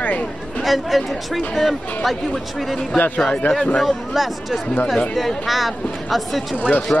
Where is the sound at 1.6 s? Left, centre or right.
Centre.